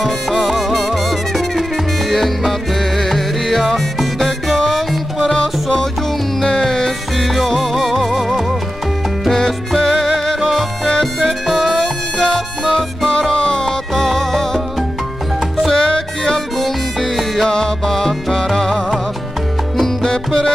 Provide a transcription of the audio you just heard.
Y en materia de compra soy un necio. Espero que te pongas más barata. Sé que algún día bajarás de precio.